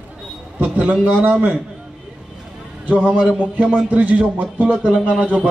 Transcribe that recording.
तो तेलंगाना में जो हमारे मुख्यमंत्री जी जो मत्तुला तेलंगाना जो।